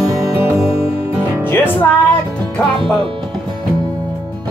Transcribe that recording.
Just like the capo.